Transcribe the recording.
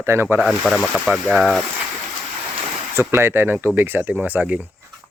Tayo ng paraan para makapag supply tayo ng tubig sa ating mga saging.